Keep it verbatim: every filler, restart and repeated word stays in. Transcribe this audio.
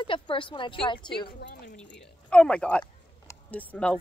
The first one I tried to. Think, think ramen when you eat it. Oh my god. This smells.